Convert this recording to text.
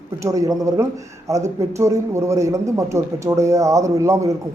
பெற்றோரை இழந்தவர்கள் அல்லது பெற்றோரில் ஒருவரை இழந்து மற்றொரு பெற்றோருடைய ஆதரவு இல்லாமல் இருக்கும்.